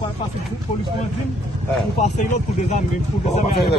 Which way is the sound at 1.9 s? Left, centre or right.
Left.